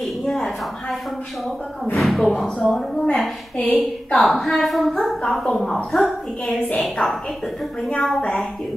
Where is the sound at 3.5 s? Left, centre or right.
Left.